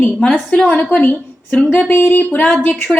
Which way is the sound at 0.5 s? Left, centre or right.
Centre.